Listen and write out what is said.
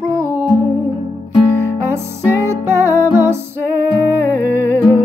Room, I sit by myself.